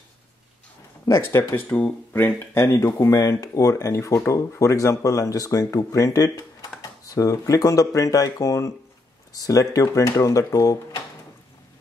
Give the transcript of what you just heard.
Next step is to print any document or any photo. For example, I'm just going to print it. So click on the print icon, select your printer on the top.